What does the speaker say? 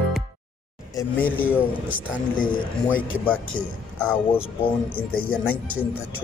Emilio Stanley Mwai Kibaki was born in the year 1931.